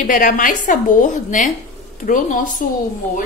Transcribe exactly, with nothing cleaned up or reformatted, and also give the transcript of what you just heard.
Liberar mais sabor, né, pro nosso molho.